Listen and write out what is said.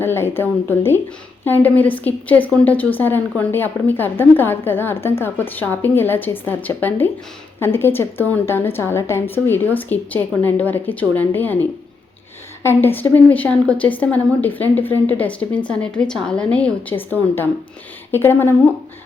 అయితే ఉంటుంది. అండ్ మీరు స్కిప్ చేసుకుంటూ చూసారనుకోండి, అప్పుడు మీకు అర్థం కాదు కదా. అర్థం కాకపోతే షాపింగ్ ఎలా చేస్తారు చెప్పండి? అందుకే చెప్తూ ఉంటాను చాలా times, video skip చేయకుండా ఎండ్ వరకు చూడండి అని. అండ్ డస్ట్బిన్ విషయానికి వచ్చేస్తే మనము different different dustbins అనేటివి చాలానే యూజ్ చేస్తూ ఉంటాం. ఇక్కడ మనము